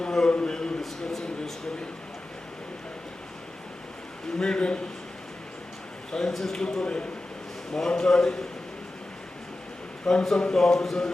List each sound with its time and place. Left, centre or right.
0.0 s a sound: centre
4.4 s a man's voice: centre
6.1 s a man's voice: centre
10.1 s a man's voice: centre